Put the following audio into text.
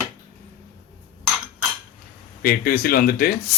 இப்போ 8 விசில் வந்துட்டு.